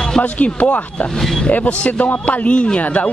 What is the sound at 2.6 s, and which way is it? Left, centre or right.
Speech, left.